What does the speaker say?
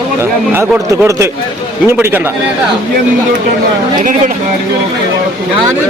ആ കൊടുത്ത് കൊടുത്ത്, ഇനി പിടിക്കണ്ട.